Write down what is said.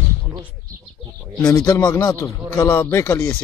Ne mitel magnatul, ca la Becali iese.